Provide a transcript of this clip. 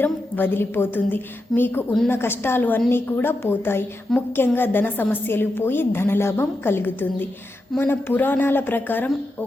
వదిలిపోతుంది. మీకు ఉన్న కష్టాలు అన్నీ కూడా పోతాయి. ముఖ్యంగా ధన సమస్యలు పోయి ధనలాభం కలుగుతుంది. మన పురాణాల ప్రకారం.